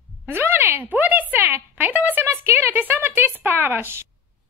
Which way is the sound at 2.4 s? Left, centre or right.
Right.